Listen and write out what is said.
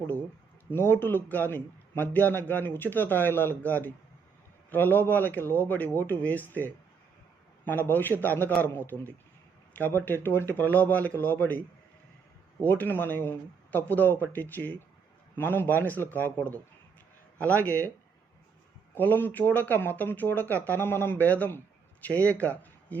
ఇప్పుడు నోటులకు కానీ, మద్యానికి కానీ, ఉచిత తాయిలాలకు కానీ ప్రలోభాలకి లోబడి ఓటు వేస్తే మన భవిష్యత్తు అంధకారం అవుతుంది. కాబట్టి ఎటువంటి ప్రలోభాలకి లోబడి ఓటుని మనం తప్పుదోవ పట్టించి మనం బానిసలు కాకూడదు. అలాగే కులం చూడక, మతం చూడక, తన మనం భేదం చేయక ఈ.